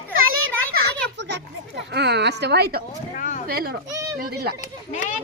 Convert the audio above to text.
ಹಾ, ಅಷ್ಟೇ ಆಯ್ತು. ಫೇಲರು ನಿಂದಿಲ್ಲ.